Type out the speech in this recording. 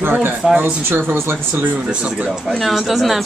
Okay, I wasn't sure if it was like a saloon or something. No, it doesn't have.